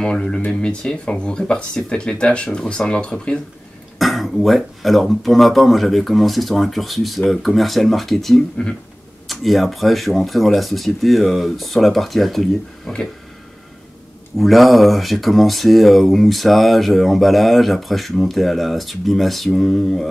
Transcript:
Le même métier, enfin, vous répartissez peut-être les tâches au sein de l'entreprise? Ouais, alors pour ma part, moi j'avais commencé sur un cursus commercial marketing. Et après je suis rentré dans la société sur la partie atelier. Ok. Où là, j'ai commencé au moussage, emballage, après je suis monté à la sublimation,